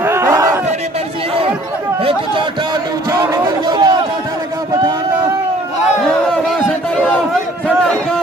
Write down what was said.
तेरी मर्जी है। एक चाटा दूजा निकल गया, चाटा लगा पठान दा। वाह सदर, वाह सदर।